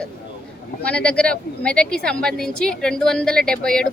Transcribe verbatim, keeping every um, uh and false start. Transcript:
మన దగ్గర మెదక్కి సంబంధించి రెండు వందల డెబ్బై ఏడు.